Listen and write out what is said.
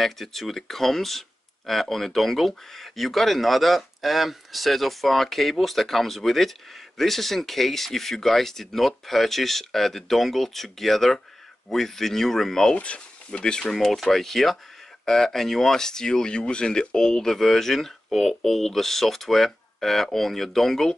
Connected to the comms on a dongle. You got another set of cables that comes with it. This is in case if you guys did not purchase the dongle together with the new remote, with this remote right here, and you are still using the older version or older software on your dongle.